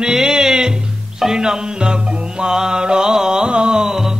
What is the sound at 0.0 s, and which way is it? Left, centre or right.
Music, right.